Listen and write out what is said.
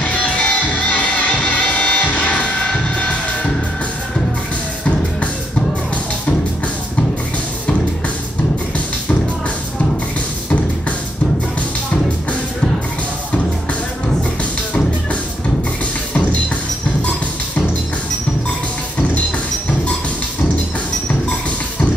(no speech)